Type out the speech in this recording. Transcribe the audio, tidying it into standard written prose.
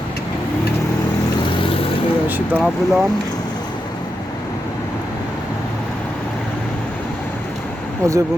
এসে দাঁড়া পেলাম। অজয়।